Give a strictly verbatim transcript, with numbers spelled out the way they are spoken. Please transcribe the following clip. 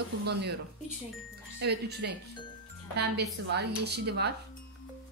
Kullanıyorum. Üç renk var. Evet, üç renk. Pembesi var, yeşili var.